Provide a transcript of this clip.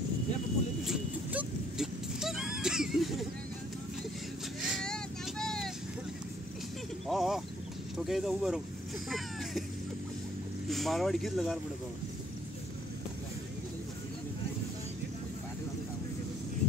हाँ, हाँ, तो कहे तो ऊपर हो। मारवाड़ी गीत लगा पड़े तो।